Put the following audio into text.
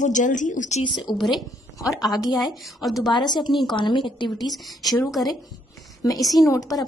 वो जल्द ही उस चीज़ से उभरे और आगे आए और दोबारा से अपनी इकोनॉमिक एक्टिविटीज़ शुरू करे। मैं इसी नोट पर।